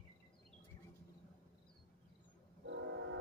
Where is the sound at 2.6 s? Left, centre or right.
Right.